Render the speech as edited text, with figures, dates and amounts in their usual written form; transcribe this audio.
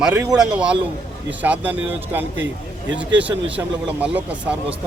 మర్రి కూడా వాళ్ళు ఈ షాద్నగర్ నియోజకవర్గానికి ఎడ్యుకేషన్ విషయంలో కూడా మళ్ళొకసారి వస్తారు.